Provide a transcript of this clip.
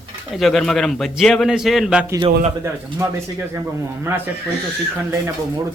એ જો ગરમા ગરમ ભજીયા બને છે ને બાકી જો ઓલા બધા જમવા બેસી ગયા છે, કેમ કે હું હમણાં સેટ પહોંચ્યો શ્રીખંડ લઈને, બહુ મોડું.